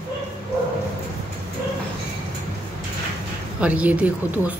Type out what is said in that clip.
और ये देखो दोस्तों।